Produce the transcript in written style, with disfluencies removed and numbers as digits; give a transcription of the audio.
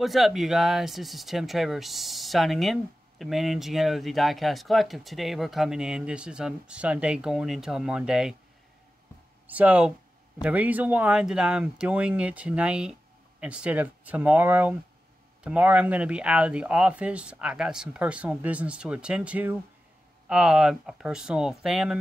What's up, you guys? This is Tim Traver signing in, the managing editor of the Diecast Collective. Today we're coming in. This is a Sunday going into a Monday. So, the reason why that I'm doing it tonight instead of tomorrow I'm going to be out of the office. I got some personal business to attend to, a personal family